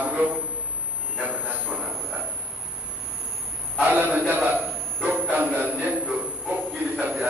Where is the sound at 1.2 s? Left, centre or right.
Right.